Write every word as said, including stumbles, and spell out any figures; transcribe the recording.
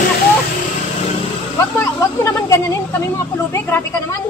Ako. Wag mo, wag mo naman ganyanin kami mga pulubi. Grabe ka naman.